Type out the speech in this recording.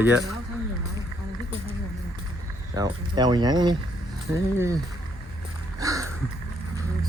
เยอะ เอาแอลยังนี่เอ้ย